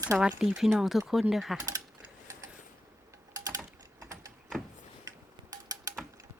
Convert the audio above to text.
สวัสดีพี่น้องทุกคนเด้อค่ะ